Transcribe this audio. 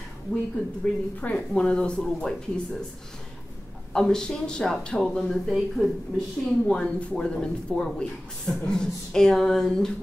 We could 3D print one of those little white pieces. A machine shop told them that they could machine one for them in 4 weeks. And